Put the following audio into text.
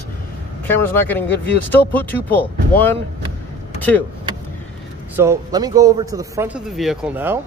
Camera's not getting a good view. It's still put two pull. 1, 2. So let me go over to the front of the vehicle now.